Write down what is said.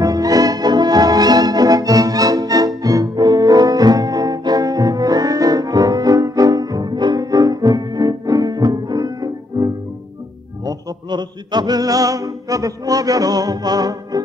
Vos sos florcita blanca de suave aroma,